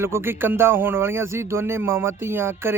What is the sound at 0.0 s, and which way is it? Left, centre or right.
Speech, centre.